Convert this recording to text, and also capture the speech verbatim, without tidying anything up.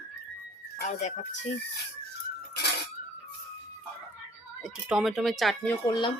আর দেখাচ্ছি, একটু টমেটোমের চাটনিও করলাম।